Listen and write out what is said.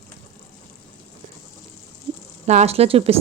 లాస్ట్లో చూపిస్తాను.